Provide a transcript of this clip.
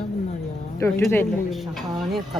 Bunlar ya. 450. Şahane.